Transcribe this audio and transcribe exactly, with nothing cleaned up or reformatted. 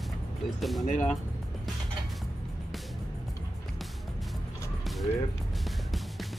De esta manera. A ver.